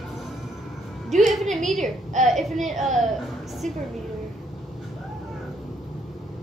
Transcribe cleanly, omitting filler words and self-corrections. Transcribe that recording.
Do infinite meter. Infinite super meter.